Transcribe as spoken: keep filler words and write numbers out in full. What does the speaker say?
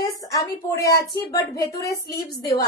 আমি পরে আছি, বাট ভেতরে স্লিভস দেওয়া।